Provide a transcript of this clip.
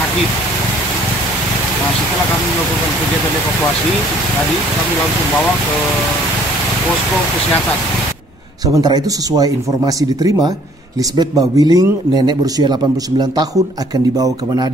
Sakit. Nah, setelah kami melakukan kegiatan evakuasi, tadi kami langsung bawa ke posko kesehatan. Sementara itu, sesuai informasi diterima, Lisbeth Bawiling, nenek berusia 89 tahun, akan dibawa ke Manado.